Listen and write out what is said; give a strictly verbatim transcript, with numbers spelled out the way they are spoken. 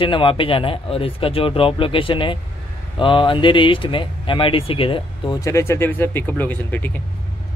वहाँ पे जाना है और इसका जो ड्रॉप लोकेशन है अंधेरी ईस्ट में M I D C के इधर। तो चले चलते हैं पिकअप लोकेशन पे, ठीक है।